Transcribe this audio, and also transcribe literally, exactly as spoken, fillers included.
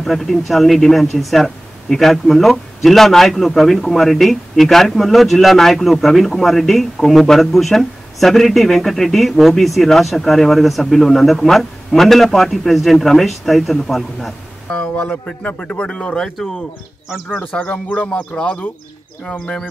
ప్రకటించాలని డిమాండ్ చేశారు. ఈ కార్యక్రమంలో జిల్లా నాయకులు ప్రవీణ్ కుమార్ రెడ్డి ఈ కార్యక్రమంలో జిల్లా నాయకులు ప్రవీణ్ కుమార్ రెడ్డి, కొమ్ము భరత్ భూషణ్, సబిరెడ్డి వెంకటరెడ్డి, ఓబీసీ రాష్ట్ర కార్యవర్గ సభ్యులు నందకుమార్, మండల పార్టీ ప్రెసిడెంట్ రమేష్ తదితరులు పాల్గొన్నారు. వాళ్ళ పెట్టిన పెట్టుబడిలో రైతు అంటున్నాడు సగం కూడా మాకు రాదు, మేము.